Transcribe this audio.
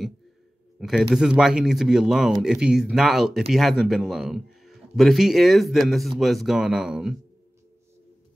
Okay, this is why he needs to be alone if he's not, if he hasn't been alone. But if he is, then this is what's going on.